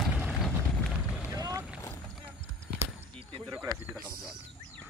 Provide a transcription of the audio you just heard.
1.0くらい吹いてた可能性ある。